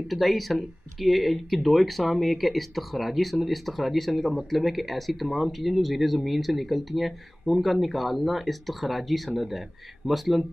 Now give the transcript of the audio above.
इब्तदाई सनत की दो इकसाम, एक है इस्तिखराजी सनत। इस्तिखराजी सनत का मतलब है कि ऐसी तमाम चीज़ें जो ज़ेर ज़मीन से निकलती हैं उनका निकालना इस्तिखराजी सनत है। मसलन।